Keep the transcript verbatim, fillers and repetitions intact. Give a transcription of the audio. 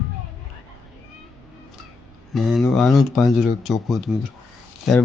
ને એનું આનું જ પાંજરું એક ચોખ્ખું હતું મિત્રો. ત્યાર.